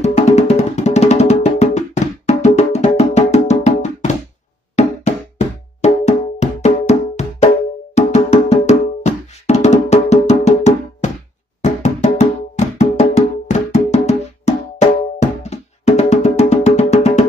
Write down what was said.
(no speech)